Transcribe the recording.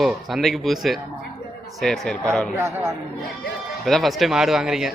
ஓ, சந்தைக்கு புதுசு. சரி சரி, பரவாயில்ல. இப்போ தான் ஃபஸ்ட் டைம் ஆடு வாங்குறீங்க.